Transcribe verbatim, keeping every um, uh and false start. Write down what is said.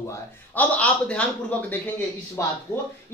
हुआ है। अब आप ध्यानपूर्वक देखेंगे इस बात को।